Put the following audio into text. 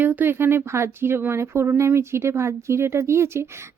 যেহেতু এখানে জিরে মানে ফোড়নে আমি জিরেটা দিয়েছি।